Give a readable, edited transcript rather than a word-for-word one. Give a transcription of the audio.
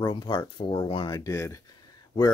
Rome Part 4 one I did, where